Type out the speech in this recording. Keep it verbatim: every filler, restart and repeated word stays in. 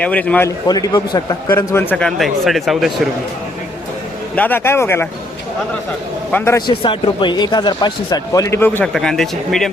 Average माल, quality बघू शकता. करंजवनचा कांदा आहे, साडे चौदाशे रुपये. दादा, काय बघायला? पंधराशे साठ रुपये, एक हजार पाचशे साठ. क्वालिटी बघू शकता कांद्याची, मीडियम.